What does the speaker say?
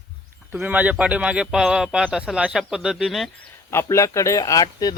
तुम्ही माझ्या पाठीमागे पाहत असाल, अशा पद्धतीने आपल्याकडे 8 ते